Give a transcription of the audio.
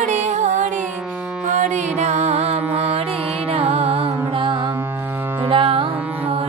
Hare, Hare Ram Hare Ram Ram Ram.